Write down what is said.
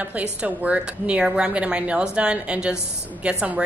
A place to work near where I'm getting my nails done and just get some work.